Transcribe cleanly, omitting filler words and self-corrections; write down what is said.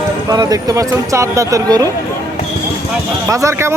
আপনারা দেখতে পাচ্ছেন চার দাঁতের গরু। বাজার কেমন?